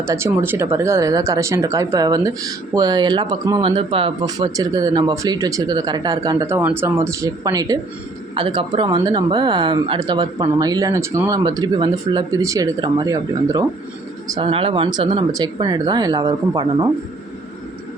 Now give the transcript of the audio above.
தச்சு முடிச்சிட்ட பிறகு அதில் ஏதாவது கரெக்ஷன் இருக்கா, இப்போ வந்து எல்லா பக்கமும் வந்து பஃப் வச்சுருக்குது, நம்ம ஃப்ளீட் வச்சுருக்கிறது கரெக்டாக இருக்கான்றதை ஒன்ஸ் நம்ம வந்து செக் பண்ணிவிட்டு அதுக்கப்புறம் வந்து நம்ம அடுத்த ஒர்க் பண்ணணும். இல்லைன்னு வச்சுக்கோங்க, நம்ம திருப்பி வந்து ஃபுல்லாக பிரித்து எடுக்கிற மாதிரி அப்படி வந்துடும். ஸோ அதனால் ஒன்ஸ் வந்து நம்ம செக் பண்ணிவிட்டு தான் எல்லா ஒர்க்கும் பண்ணணும்.